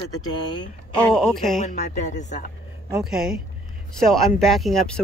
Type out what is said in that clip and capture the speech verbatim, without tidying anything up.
Of the day, and even Oh, okay. when my bed is up. Okay. So I'm backing up so